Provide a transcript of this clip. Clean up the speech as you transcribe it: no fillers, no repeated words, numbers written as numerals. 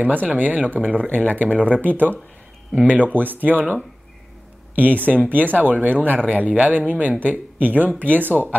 Además, en la medida en la que me lo repito, me lo cuestiono y se empieza a volver una realidad en mi mente y yo empiezo a